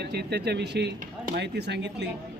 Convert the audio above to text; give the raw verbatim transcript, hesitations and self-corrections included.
चैत्याच्या विषयी माहिती सांगितली.